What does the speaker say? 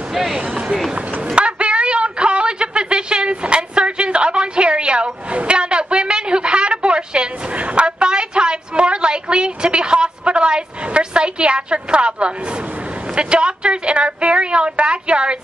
Our very own College of Physicians and Surgeons of Ontario found that women who've had abortions are 5 times more likely to be hospitalized for psychiatric problems. The doctors in our very own backyards